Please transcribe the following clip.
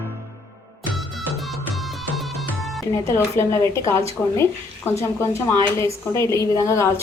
అయితే లో ఫ్లేమ్లో పెట్టి కాల్చుకోండి. కొంచెం కొంచెం ఆయిల్ వేసుకుంటే ఈ విధంగా.